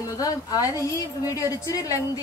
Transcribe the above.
അതായത് ഈ വീഡിയോ ഒരു ഇച്ചിരി ലെങ്തി.